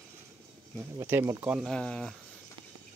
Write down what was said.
Đấy, và thêm một con.